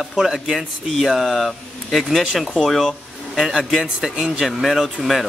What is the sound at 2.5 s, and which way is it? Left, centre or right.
Speech, centre.